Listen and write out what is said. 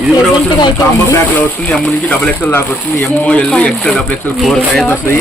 ఇది కూడా వస్తుంది, కాంబో ప్యాక్ లో వస్తుంది. ఎం నుంచి XXL దాకా వస్తుంది. M, L, XL, XXL, four size వస్తాయి.